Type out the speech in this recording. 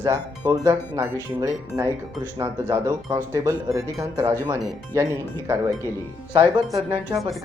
फौजदार नागेश इंगळे, नाईक कृष्णात जाधव, कॉन्स्टेबल रतिकांत राजमाने यांनी ही कारवाई केली. सायबर तज्ज्ञांच्या पथकाने.